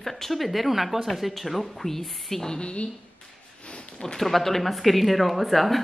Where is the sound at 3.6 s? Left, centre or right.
Left.